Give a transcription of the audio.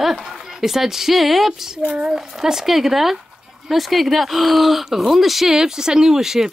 Is dat chips? Ja. Laat eens kijken daar. Laat eens kijken daar. Oh, ronde chips. Is dat nieuwe chips?